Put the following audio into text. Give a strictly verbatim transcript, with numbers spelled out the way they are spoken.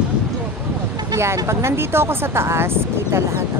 Yan, pag nandito ako sa taas, kita lahat.